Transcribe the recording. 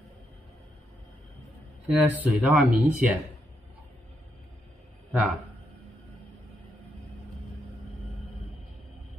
现在水的话明显，啊。